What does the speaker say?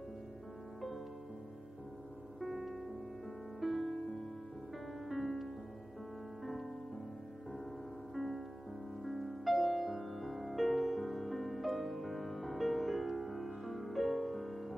(no speech)